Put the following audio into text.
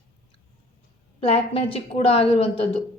Black magic ಕೂಡ ಆಗಿರುವಂಥದ್ದು.